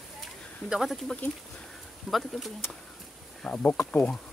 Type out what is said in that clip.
Então bota aqui um pouquinho. Bota aqui um pouquinho. A boca, porra.